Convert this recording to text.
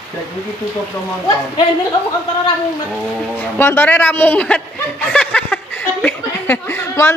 Cek iki tutup to motor. Wes bene lo motor ora mumet. Oh, Montore ra mumet.